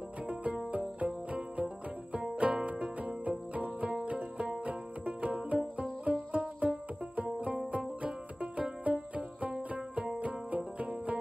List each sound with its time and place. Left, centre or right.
0.3 s cricket: right
2.1 s music: right
3.3 s cricket: right
4.4 s music: right